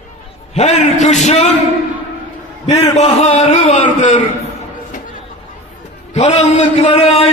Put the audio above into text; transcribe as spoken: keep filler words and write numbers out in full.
Her kışın bir baharı vardır. Karanlıkları.